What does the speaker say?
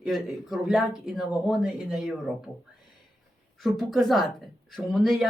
І кругляк, і на вагони, і на Європу. Щоб показати, що вони.